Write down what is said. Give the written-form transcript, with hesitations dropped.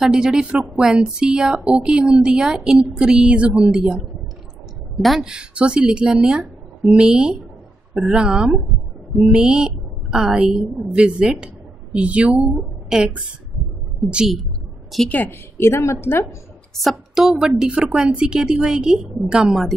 ساڈی جیہڑی فریکوئنسی آ، اوہ کی ہوندی آ؟ انکریز ہوندی آ۔ ڈن۔ سو اسیں لکھ لیندے آ، May Ram may I visit UXG۔ ٹھیک ہے، ایہدا مطلب سب توں وڈی فریکوئنسی کیہدی ہوئے گی؟ گاما دی۔